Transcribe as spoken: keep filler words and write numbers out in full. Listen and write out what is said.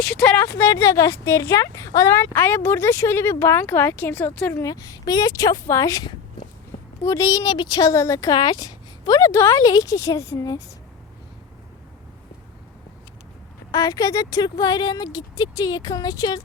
Şu tarafları da göstereceğim. O zaman ayrıca burada şöyle bir bank var. Kimse oturmuyor. Bir de çöp var. Burada yine bir çalılık var. Burada doğayla iç içesiniz. Arkada Türk bayrağına gittikçe yakınlaşıyoruz.